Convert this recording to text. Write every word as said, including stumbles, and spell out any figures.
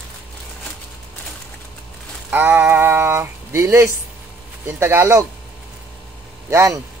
Ah, dilis in Tagalog. Yan.